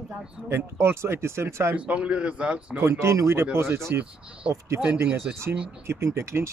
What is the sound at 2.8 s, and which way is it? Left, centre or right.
Speech, right.